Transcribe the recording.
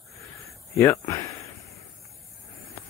Yep.